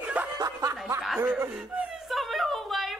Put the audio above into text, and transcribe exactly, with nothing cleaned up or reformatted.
Nice bathroom. I just saw my whole life.